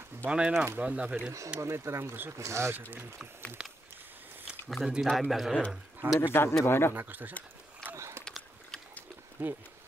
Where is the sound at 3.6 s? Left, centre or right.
Centre.